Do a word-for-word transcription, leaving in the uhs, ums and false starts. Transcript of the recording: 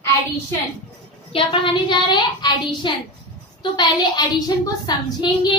Addition. क्या पढ़ाने जा रहे हैं? एडिशन। तो पहले एडिशन को समझेंगे।